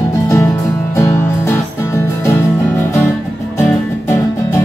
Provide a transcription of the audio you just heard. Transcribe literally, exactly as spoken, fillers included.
(no speech)